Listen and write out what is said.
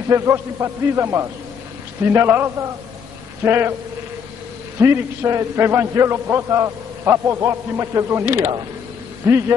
Ήρθε εδώ στην πατρίδα μας, στην Ελλάδα, και κήρυξε το Ευαγγέλιο πρώτα από εδώ, από τη Μακεδονία. Πήγε.